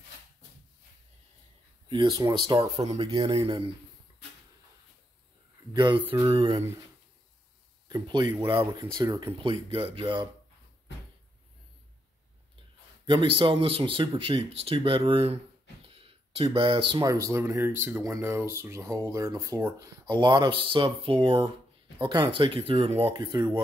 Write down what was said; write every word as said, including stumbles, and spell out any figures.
You just want to start from the beginning and go through and complete what I would consider a complete gut job. Gonna be selling this one super cheap. It's two bedroom, two baths. Somebody was living here. You can see the windows. There's a hole there in the floor. A lot of subfloor. I'll kind of take you through and walk you through what.